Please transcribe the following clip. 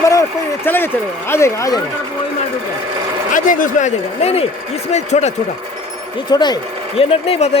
बराबर, कोई चलेगा चलेगा, आ जाएगा, आ जाएगा, आ जाएगा, उसमें आ जाएगा। नहीं नहीं, इसमें छोटा छोटा, ये छोटा है, ये नट नहीं पता।